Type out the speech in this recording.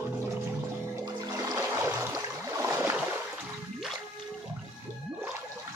(no speech)